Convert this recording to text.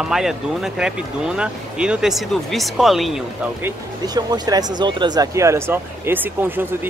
Malha duna, crepe duna e no tecido viscolinho, tá ok? Deixa eu mostrar essas outras aqui, olha só. Esse conjunto de